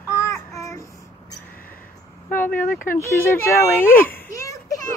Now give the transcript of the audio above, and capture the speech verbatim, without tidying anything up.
Our Earth. All the other countries are jelly. You